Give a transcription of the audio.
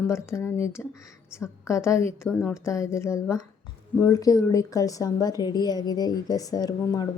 ಥರ ನಿಜ ಸಖತ್ತಾಗಿತ್ತು. ನೋಡ್ತಾ ಇದ್ದೀರಲ್ವ, ಮೊಳಕೆ ಹುರುಳಿಕಾಳು ಸಾಂಬಾರು ರೆಡಿಯಾಗಿದೆ. ಈಗ ಸರ್ವ್.